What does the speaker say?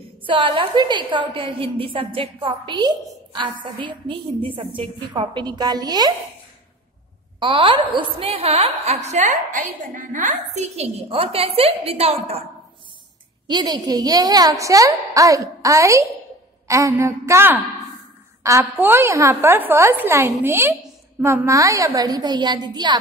So all of you take out your Hindi subject copy. आप सभी अपनी Hindi subject की कॉपी निकालिए और उसमें हम अक्षर ऐ बनाना सीखेंगे। और कैसे? Without dot. ये देखिए, ये है अक्षर ऐ, ऐ एन का। आपको यहाँ पर फर्स्ट लाइन में मम्मा या बड़ी भैया दीदी।